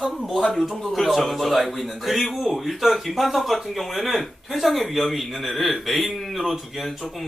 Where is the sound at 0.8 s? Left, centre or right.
Centre.